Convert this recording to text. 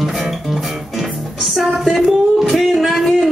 さてもけなげ。